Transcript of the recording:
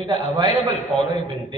The available following.